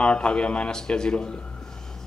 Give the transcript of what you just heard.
8 आ गया, माइनस किया 0 आ गया।